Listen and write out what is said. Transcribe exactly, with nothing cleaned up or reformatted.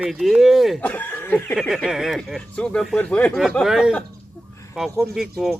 นี่ดี สู้แบบเปิดเผย เปิดเผยขอบคุณบิ๊กตู่